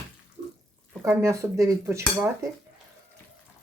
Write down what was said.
Поки м'ясо буде відпочивати.